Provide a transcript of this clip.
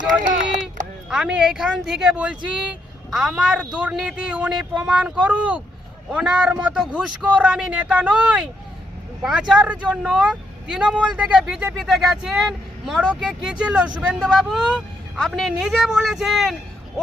যদি আমি এখান থেকে বলছি, আমার দুর্নীতি উনি প্রমাণ করুক। ওনার মতো ঘুষখোর আমি নেতা নই। বাঁচার জন্য তৃণমূল থেকে বিজেপিতে গেছেন। মড়কে কি ছিল শুভেন্দুবাবু? আপনি নিজে বলেছেন।